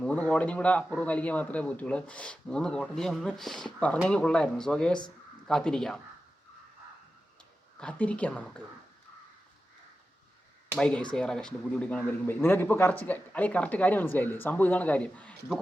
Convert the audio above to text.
3 കോടതിയും കൂടെ അപ്പുറം നൽകിയാൽ മാത്രമേ പറ്റുള്ളൂ. 3 കോടതിയും ഒന്ന് പറഞ്ഞെങ്കിൽ കൊള്ളായിരുന്നു. സോ ഗേസ്, കാത്തിരിക്കാം, കാത്തിരിക്കാം നമുക്ക്. ബൈ ഗൈസ്, ഏറെ കൃഷ്ണ പുതിയ വീഡിയോ കാണാൻ വരിക്കും. ബൈ. നിങ്ങൾക്ക് ഇപ്പോൾ കറക്റ്റ് അല്ലെങ്കിൽ കറക്റ്റ് കാര്യം മനസ്സിലായില്ലേ? സംഭവം ഇതാണ് കാര്യം. ഇപ്പോൾ.